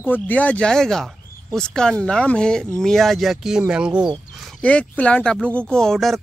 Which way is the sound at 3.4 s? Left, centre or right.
Centre.